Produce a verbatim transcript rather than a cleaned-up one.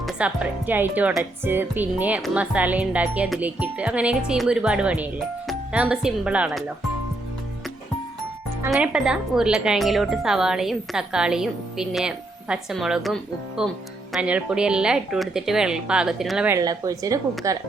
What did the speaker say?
Separate ആയിട്ട് ഉടച്ച് പിന്നെ മസാല ഉണ്ടാക്കി അതിലേക്കിട്ട് അങ്ങനെയൊക്കെ ചെയ്യുമ്പോൾ ഒരുപാട് പണിയല്ലേ. അതാകുമ്പോൾ സിമ്പിളാണല്ലോ. അങ്ങനെ ഇപ്പം ഇതാ ഉരുളക്കിഴങ്ങിലോട്ട് സവാളയും തക്കാളിയും പിന്നെ പച്ചമുളകും ഉപ്പും മഞ്ഞൾപ്പൊടിയെല്ലാം ഇട്ട് കൊടുത്തിട്ട് വെള്ളം പാകത്തിനുള്ള വെള്ളമൊക്കെ ഒഴിച്ചിട്ട് കുക്കർ.